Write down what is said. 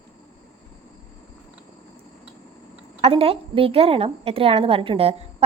അതിന്റെ വികിരണം എത്രയാണെന്ന് പറഞ്ഞിട്ടുണ്ട്?